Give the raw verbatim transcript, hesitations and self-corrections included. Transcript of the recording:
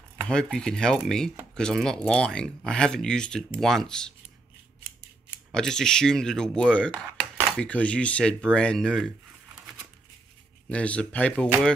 I hope you can help me, because I'm not lying. I haven't used it once. I just assumed it'll work because you said brand new. There's the paperwork.